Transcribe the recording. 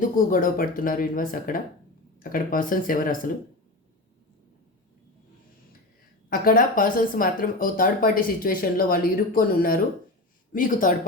ఎందుకు గొడవ పడుతున్నారు యూనివర్స్? అక్కడ పర్సన్స్ ఎవరు అసలు? అక్కడ పర్సన్స్ మాత్రం ఓ థర్డ్ పార్టీ సిచ్యువేషన్లో వాళ్ళు ఇరుక్కొని ఉన్నారు. మీకు థర్డ్.